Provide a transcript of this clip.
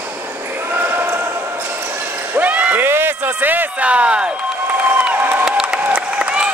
¡Eso, César!